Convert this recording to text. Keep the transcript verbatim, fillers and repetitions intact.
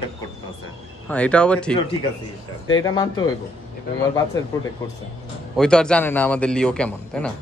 করতেছে। হ্যাঁ, এটা আবার ঠিক, ঠিক আছে, এটা মানতে হইব। ওর বাচ্চার প্রোটেক্ট করছে, ওই তো আর জানে না আমাদের লিও কেমন, তাই না?